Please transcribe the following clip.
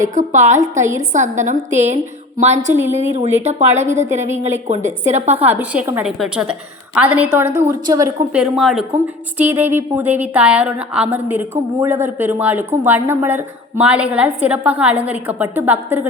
பால், தயிர், சந்தனம், தேன், மஞ்சள், இளநீர் உள்ளிட்ட பலவித திரவியங்களை கொண்டு சிறப்பாக அபிஷேகம் நடைபெற்றது. அதனைத் தொடர்ந்து உற்சவருக்கும் பெருமாளுக்கும் ஸ்ரீதேவி பூதேவி தாயாருடன் அமர்ந்திருக்கும் மூலவர் பெருமாளுக்கும் வண்ணமலர் மாலைகளால் சிறப்பாக அலங்கரிக்கப்பட்டு பக்தர்கள்.